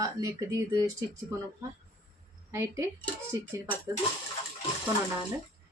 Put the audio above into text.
Neck ದೀದ್ stitch ಕೊನೊಪ ಐಟೆ ಸ್ಟಿಚಿನ ಪತ್ತದು ಕೊನೊಡಾಂಡ್.